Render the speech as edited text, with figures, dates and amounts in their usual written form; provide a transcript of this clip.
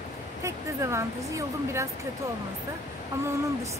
Tek dezavantajı yolun biraz kötü olması ama onun dışında.